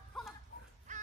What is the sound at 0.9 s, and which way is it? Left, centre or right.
Crow, right.